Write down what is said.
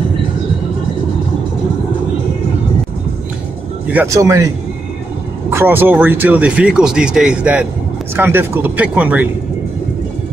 You got so many crossover utility vehicles these days that it's kind of difficult to pick one really.